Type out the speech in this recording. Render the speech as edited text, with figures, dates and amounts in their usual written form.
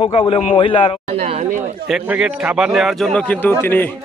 বলে মহিলার এক প্যাকেট খাবার নেওয়ার জন্য কিন্তু তিনি।